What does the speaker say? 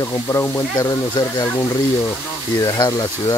Comprar un buen terreno cerca de algún río y dejar la ciudad.